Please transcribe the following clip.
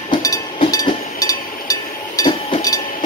(no speech)